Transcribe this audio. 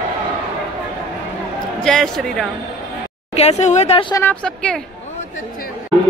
जय श्री राम। कैसे हुए दर्शन आप सबके? बहुत अच्छे।